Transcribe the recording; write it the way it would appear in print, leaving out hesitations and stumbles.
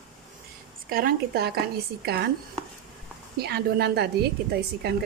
Sekarang kita akan isikan ini adonan tadi, kita isikan ke